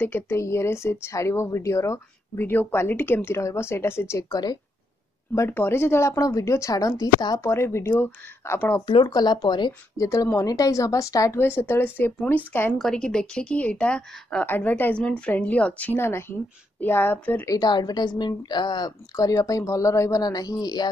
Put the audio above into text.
କେତେ ଇଏରେ ସେ ଛାଡ଼ିବ, ଭିଡ଼ିଓର ଭିଡ଼ିଓ କ୍ୱାଲିଟି କେମିତି ରହିବ, ସେଇଟା ସେ ଚେକ୍ କରେ। ବଟ୍ ପରେ ଯେତେବେଳେ ଆପଣ ଭିଡ଼ିଓ ଛାଡ଼ନ୍ତି, ତାପରେ ଭିଡ଼ିଓ ଆପଣ ଅପଲୋଡ଼ କଲା ପରେ ଯେତେବେଳେ ମନିଟାଇଜ୍ ହେବା ଷ୍ଟାର୍ଟ ହୁଏ, ସେତେବେଳେ ସେ ପୁଣି ସ୍କାନ୍ କରିକି ଦେଖେ କି ଏଇଟା ଆଡ଼ଭର୍ଟାଇଜମେଣ୍ଟ ଫ୍ରେଣ୍ଡଲି ଅଛି ନା ନାହିଁ, ୟା ଫିର୍ ଏଇଟା ଆଡ଼ଭର୍ଟାଇଜମେଣ୍ଟ କରିବା ପାଇଁ ଭଲ ରହିବ ନା ନାହିଁ। ୟା।